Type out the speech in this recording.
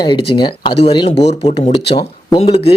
ஆயிடுச்சுங்க. அது வரையிலும் போர் போட்டு முடித்தோம். உங்களுக்கு.